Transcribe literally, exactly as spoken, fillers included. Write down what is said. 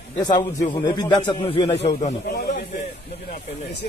Et ça vous dire, et puis date cette nous jouer, nous fait autant.